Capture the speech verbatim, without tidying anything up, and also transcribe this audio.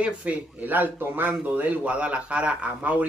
Jefe, el alto mando del Guadalajara, Amaury.